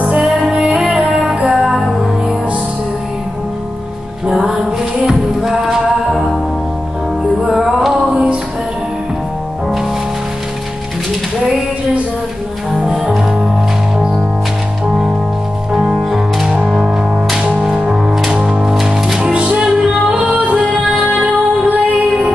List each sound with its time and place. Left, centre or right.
0.6 s music: right
1.2 s music: right
1.5 s music: centre
4.6 s music: centre
7.4 s music: centre
7.9 s music: centre
12.7 s music: centre
14.9 s music: centre
15.9 s music: centre
19.1 s music: right
20.1 s music: right